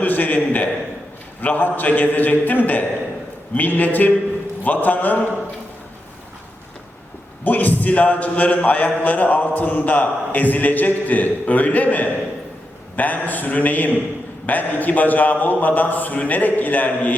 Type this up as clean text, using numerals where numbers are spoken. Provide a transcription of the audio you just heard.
Üzerinde rahatça gezecektim de milletim, vatanım bu istilacıların ayakları altında ezilecekti, öyle mi? Ben sürüneyim, ben iki bacağım olmadan sürünerek ilerleyeyim.